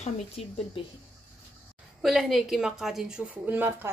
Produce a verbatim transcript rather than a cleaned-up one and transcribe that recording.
اللحم يطيب بالباهي. ولهنا كيما قاعدين نشوفوا المرقه.